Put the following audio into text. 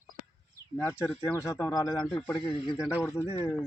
మ్యాచర్ తేమ శాతం రాలేదంటూ ఇప్పటికీ ఇంత ఎండ కొడుతుంది.